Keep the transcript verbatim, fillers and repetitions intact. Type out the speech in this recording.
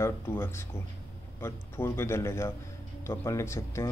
To x को और four को इधर ले जाओ, तो अपन लिख सकते हैं।